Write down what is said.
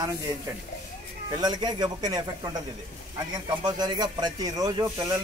స్నానం చేయించండి. పిల్లలకే గబుక్కని ఎఫెక్ట్ ఉంటుంది ఇది. అందుకని కంపల్సరీగా ప్రతిరోజు పిల్లల్ని.